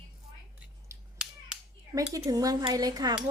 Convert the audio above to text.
ไม่คิดถึงเมืองไทยเลยค่ะเพราะ